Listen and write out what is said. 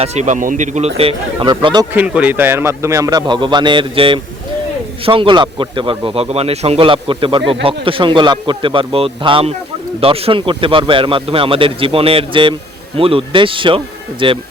আসি বা মন্দিরগুলোতে আমরা প্রদক্ষিণ করি, তা এর মাধ্যমে আমরা ভগবানের যে সঙ্গ লাভ করতে পারবো, ভগবানের সঙ্গ লাভ করতে পারবো, ভক্ত সঙ্গ লাভ করতে পারবো, ধাম দর্শন করতে পারবো। এর মাধ্যমে আমাদের জীবনের যে মূল উদ্দেশ্য, যে